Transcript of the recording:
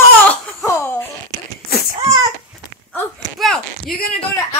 Oh, bro, you're gonna go to